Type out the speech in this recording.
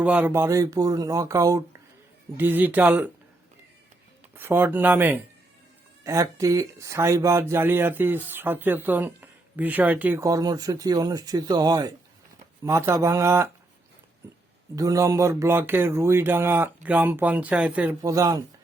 শুক্রবার Baruipur knockout digital fraud নামে একটি সাইবার জালিয়াতি সচেতন বিষয়টি কর্মসূচি অনুষ্ঠিত হয়। মাথাভাঙা ২ নম্বর ব্লকের রুইডাঙ্গা গ্রাম পঞ্চায়েতের প্রধান।